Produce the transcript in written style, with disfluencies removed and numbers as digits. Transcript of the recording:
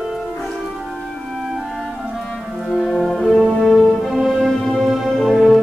(no speech)